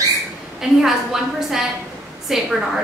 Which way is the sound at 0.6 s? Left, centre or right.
Centre.